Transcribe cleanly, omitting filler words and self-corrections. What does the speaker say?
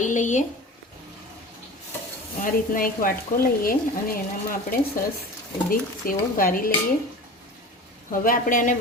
લઈએ. આ રીતના એક વાટકો લઈએ અને એનામાં આપણે સરસ બધી સેવો ગાળી લઈએ. હવે આપણે એને